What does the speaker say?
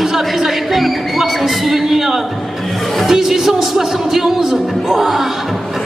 Nous a appris à l'école pour pouvoir s'en souvenir. 1871. Ouah.